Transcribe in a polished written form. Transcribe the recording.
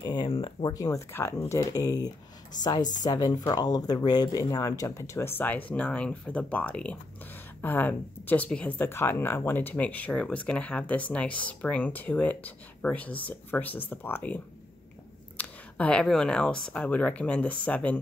Am working with cotton, did a size 7 for all of the rib, and now I'm jumping to a size 9 for the body. Just because the cotton, I wanted to make sure it was going to have this nice spring to it versus the body. Everyone else, I would recommend the 7.